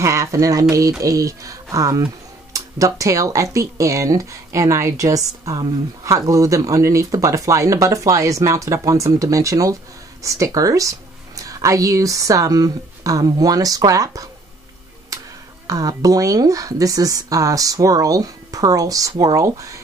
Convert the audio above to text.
Half, and then I made a ducktail at the end, and I just hot glued them underneath the butterfly, and the butterfly is mounted up on some dimensional stickers. I used some WannaScrap bling. This is swirl, pearl swirl.